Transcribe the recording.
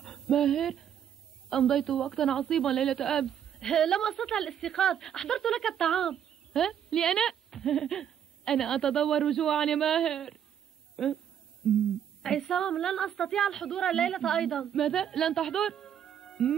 ماهر، أمضيت وقتا عصيبا ليلة أمس. لم أستطع الاستيقاظ، أحضرت لك الطعام. ها؟ لي أنا؟ أنا أتضور جوعا يا ماهر. عصام، لن أستطيع الحضور الليلة أيضا. ماذا؟ لن تحضر؟